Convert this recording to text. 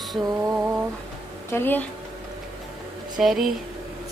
सो चलिए सहरी।